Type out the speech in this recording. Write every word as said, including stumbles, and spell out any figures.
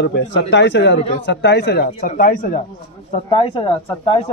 रुपये, सत्ताईस हजार रुपये, सत्ताईस हजार, सत्ताईस हजार, सत्ताईस हजार, सत्ताईस।